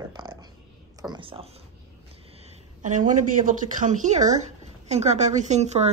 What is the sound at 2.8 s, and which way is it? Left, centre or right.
A woman's voice, right.